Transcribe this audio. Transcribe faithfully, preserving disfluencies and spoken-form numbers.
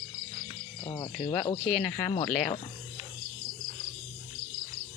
ก็ถือว่าโอเคนะคะ หมดแล้ว